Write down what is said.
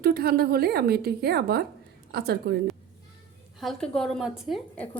একটু ঠান্ডা হলে আমি এটিকে আবার আচার করে নেব। হালকা গরম আছে এখন।